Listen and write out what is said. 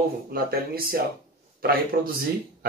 Na tela inicial, para reproduzir.